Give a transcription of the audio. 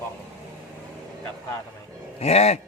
กัดผ้าทำไม เฮ้